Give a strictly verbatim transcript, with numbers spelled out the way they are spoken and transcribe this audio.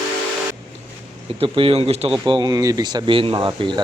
Ito po yung gusto ko pong ibig sabihin, mga kapila.